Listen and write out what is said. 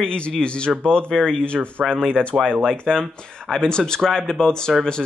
Easy to use. These are both very user-friendly. That's why I like them. I've been subscribed to both services.